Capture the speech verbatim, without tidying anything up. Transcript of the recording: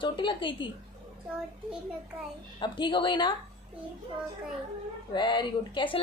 चोटी लग गई थी, चोटी लगाई, अब ठीक हो गई ना? ठीक हो गई। Very good. कैसे?